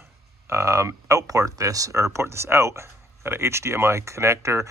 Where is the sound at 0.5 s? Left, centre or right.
Right.